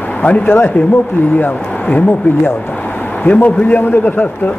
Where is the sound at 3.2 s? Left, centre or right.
Left.